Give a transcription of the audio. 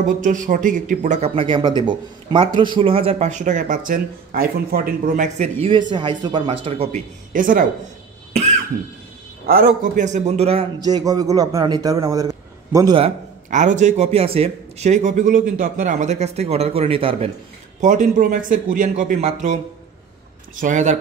সর্বোচ্চ সঠিক একটি প্রোডাক্ট আপনাকে আমরা দেব। মাত্র 16,500 টাকায় পাচ্ছেন আইফোন 14 প্রো ম্যাক্সের USA high super master copy. এছাড়াও আরও কপি আছে বন্ধুরা, যে কপিগুলো আপনারা নিতে পারবেন আমাদের। বন্ধুরা, আরও যে কপি আছে সেই কপিগুলো কিন্তু আপনারা আমাদের কাছ থেকে অর্ডার করে নিতে পারবেন। 14 প্রো ম্যাক্সের কোরিয়ান কপি মাত্র 6,000।